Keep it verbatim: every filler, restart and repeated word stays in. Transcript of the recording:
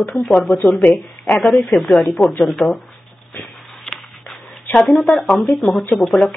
প্রথম পর্ব চলবে এগারোই ফেব্রুয়ারি পর্যন্ত। স্বাধীনতার অমৃত মহোৎসব উপলক্ষে।